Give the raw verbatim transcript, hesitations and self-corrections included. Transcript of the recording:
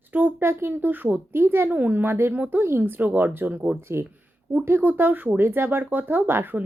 স্টোভটা কিন্তু সত্যিই যেন উন্মাদের মতো হিংস্র গর্জন করছে। উঠে কোথাও সরে যাবার কথাও বাসন।